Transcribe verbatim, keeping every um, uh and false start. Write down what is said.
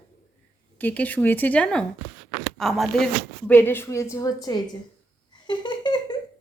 কে কে শুয়েছে জানো? আমাদের বেডে শুয়েছে হচ্ছে এই যে।